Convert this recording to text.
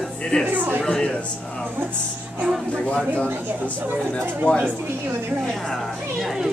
It is. It really is. They want it done this way, and that's why they want it. Yeah.